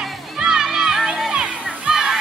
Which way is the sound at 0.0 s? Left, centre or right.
Centre.